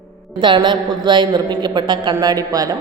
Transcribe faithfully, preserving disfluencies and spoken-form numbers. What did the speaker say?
ഇതാണ് പുതുതായി നിർമ്മിക്കപ്പെട്ട കണ്ണാടിപ്പാലം.